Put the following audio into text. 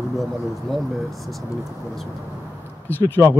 Vouloir malheureusement, mais ça sera bénéfique pour la suite. Qu'est-ce que tu as